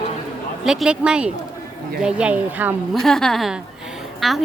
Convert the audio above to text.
เล็กๆไม่ ใหญ่ๆทำ เอา